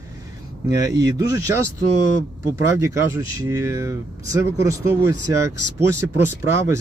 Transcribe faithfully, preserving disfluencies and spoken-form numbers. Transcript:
Е, І дуже часто, по правді кажучи, це використовується як спосіб розправи.